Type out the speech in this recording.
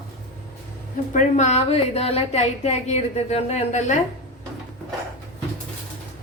അപ്പോഴും മാവ് ഇതുപോലെ ടൈറ്റാക്കി എടുത്തിട്ടുണ്ട്, ഉണ്ടല്ലേ.